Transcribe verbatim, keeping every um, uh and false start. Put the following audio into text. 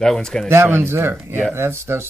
That one's kind of That one's there. Yeah, Yeah. that's that's.